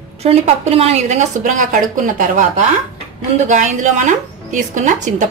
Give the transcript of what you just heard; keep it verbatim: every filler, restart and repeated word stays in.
చూడండి, పప్పుని మనం ఈ విధంగా శుభ్రంగా కడుక్కున్న తర్వాత ముందుగా ఇందులో మనం తీసుకున్న చింత